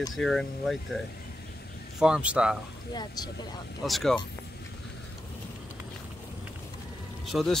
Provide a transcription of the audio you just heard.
It's here in Leyte, farm style. Yeah, check it out, guys. Let's go. So this